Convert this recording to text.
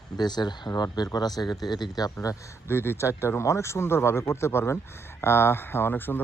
বেসের রড বের করা আছে। এদিক দিয়ে আপনারা 2 2 4টা রুম অনেক সুন্দরভাবে করতে পারবেন, অনেক সুন্দর।